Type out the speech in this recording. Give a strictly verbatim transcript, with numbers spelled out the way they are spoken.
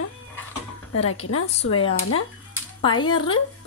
இறக்கினா சுவையான பயறு.